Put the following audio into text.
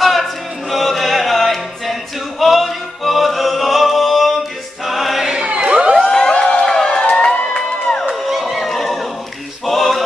To know that I intend to hold you for the longest time. For the